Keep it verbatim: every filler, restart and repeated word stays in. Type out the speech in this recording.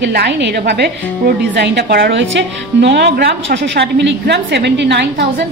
Line, এরভাবে পুরো ডিজাইনটা করা রয়েছে। ন গ্রাম ছশো ষাট milligram, seventy nine thousand.